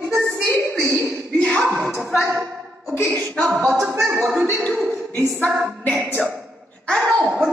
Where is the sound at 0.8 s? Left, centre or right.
Right.